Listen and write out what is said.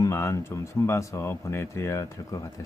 좀 손봐서 보내드려야 될 것 같아서.